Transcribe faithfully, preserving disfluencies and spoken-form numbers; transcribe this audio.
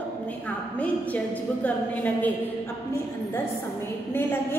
अपने आप में जज्ब करने लगे, अपने अंदर समेटने लगे।